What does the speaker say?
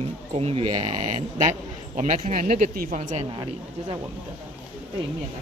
公园。来，我们来看看那个地方在哪里呢？就在我们的背面。来。